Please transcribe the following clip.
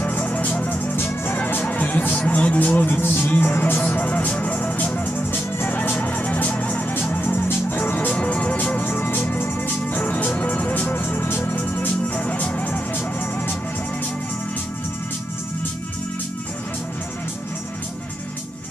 It's not what it seems.